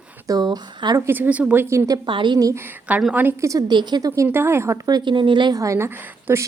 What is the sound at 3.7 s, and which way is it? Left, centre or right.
Speech, right.